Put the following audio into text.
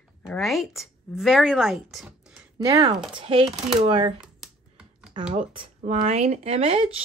All right, very light. Now take your outline image.